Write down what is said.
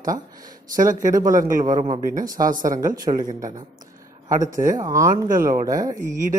தான் சில கெடுபலன்கள் வரும் அப்படின்னு சாஸ்திரங்கள் சொல்லுகின்றன. அடுத்து ஆண்களோட இட